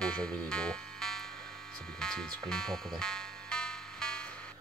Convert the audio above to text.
Exposure really low so we can see the screen properly.